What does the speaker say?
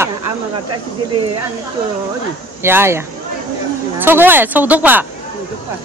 ཨ་མ་ག་བཀྲ་ཤིས་བདེ་ལེགས་ཨ་ནི་ཅོ་ནི། ཡ་ཡ། ཚོགས་གོ་ཡ་ཚོགས་འདུག་པ།